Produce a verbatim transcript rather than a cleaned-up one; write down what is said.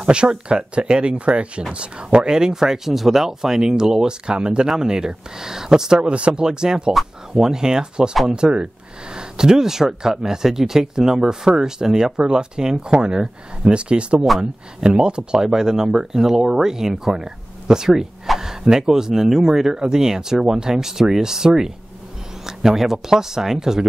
A shortcut to adding fractions, or adding fractions without finding the lowest common denominator. Let's start with a simple example, one half plus one third. To do the shortcut method, you take the number first in the upper left-hand corner, in this case the one, and multiply by the number in the lower right-hand corner, the three. And that goes in the numerator of the answer. one times three is three. Now we have a plus sign because we're